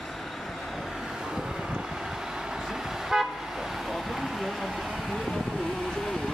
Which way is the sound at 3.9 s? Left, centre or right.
Centre.